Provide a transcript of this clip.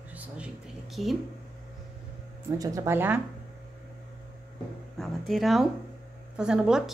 Deixa eu só ajeitar ele aqui. A gente vai trabalhar a lateral, fazendo bloquinho.